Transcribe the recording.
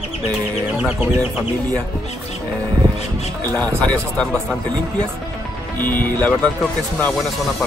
De una comida en familia. Las áreas están bastante limpias y la verdad creo que es una buena zona para